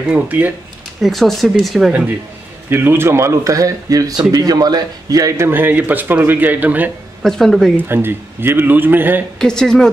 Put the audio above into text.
होती है। 180 पीस की पैकिंग। हाँ जी, ये लूज का माल होता है, ये सब बी का माल है। ये आइटम है, ये 55 रुपए की आइटम है। 55 रुपए की। हाँ जी, ये भी लूज में है। किस चीज़ में?